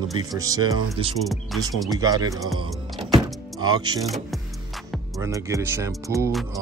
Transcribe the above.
Be for sale. This one we got it auction. We're gonna get it shampooed.